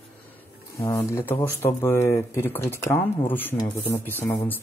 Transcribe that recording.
Для того, чтобы перекрыть кран вручную, как написано в инструкции,